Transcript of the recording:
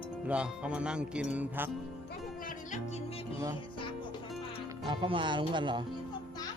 เหรอเขามานั่งกินพัก ก็พวกเราเนี่ยแล้วกินแม่พี เหรอ สาบอกสาปา เอาเขามาลงกันเหรอ กินส้มต